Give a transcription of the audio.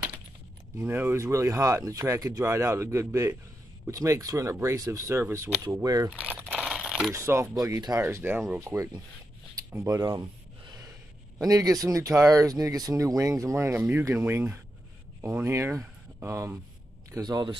You know, it was really hot and the track had dried out a good bit, which makes for an abrasive surface, which will wear your soft buggy tires down real quick. But I need to get some new tires, need to get some new wings. I'm running a Mugen wing on here, because all the